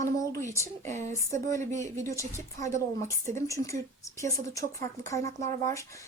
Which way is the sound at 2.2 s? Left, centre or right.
Centre.